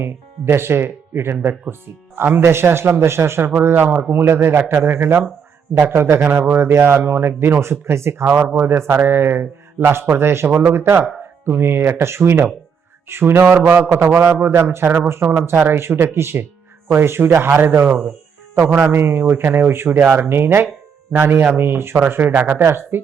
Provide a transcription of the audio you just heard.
দেশে return back করছি। আমি দেশে আসলাম। দেশে আসার পরে আমার কুমিল্লাতে ডাক্তার দেখালাম। ডাক্তার দেখানোর পরে দিয়া আমি অনেক দিন ওষুধ খাইছি। খাওয়ার পরে দিয়ে স্যারে লাস্ট পর্যায়ে এসে বললো কি তা তুমি একটা সুই নাও। সুই নেওয়ার কথা বলার পরে দিয়ে আমি স্যারের প্রশ্ন করলাম, স্যার এই সুইটা কিসে? কয় এই সুইটা হাড়ে দেওয়া হবে। তখন আমি ওইখানে ওই সুইটা আর নেই নাই, না নিয়ে আমি সরাসরি ঢাকাতে আসছি।